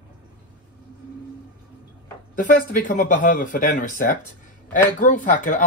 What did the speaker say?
Det första vi kommer behöva för den recept är Growth Hacker.